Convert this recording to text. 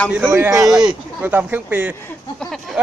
พี่นุ้ยนะฮะ ครึ่งปี กูทำครึ่งปี